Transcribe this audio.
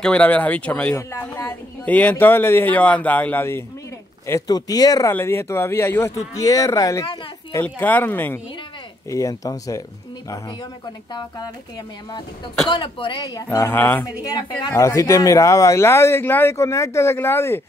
Que voy a ir a ver a esa bicha, me dijo. Y entonces le dije yo, anda, Gladys. Es tu tierra, le dije todavía, yo es tu tierra, el Carmen. Y entonces, ni porque yo me conectaba cada vez que ella me llamaba a TikTok, solo por ella. Ajá. Que me dijera pegar. Así te miraba, Gladys, Gladys, conéctese, Gladys.